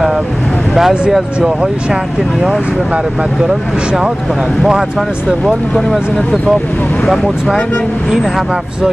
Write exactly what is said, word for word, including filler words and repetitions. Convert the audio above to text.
بعضی از جاهای شهر که نیاز به مرمت دارن پیشنهاد کنند. ما حتما استقبال می‌کنیم از این اتفاق و مطمئنیم این هم.